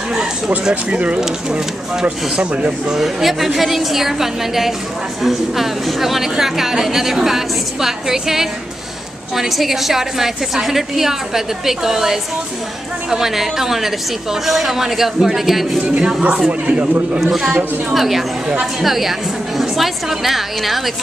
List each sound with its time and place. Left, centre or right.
0.7 s speech: right
3.0 s a woman's voice: centre
16.0 s a woman's voice: centre
17.2 s a woman's voice: centre
18.5 s a woman's voice: centre
18.9 s a woman's voice: centre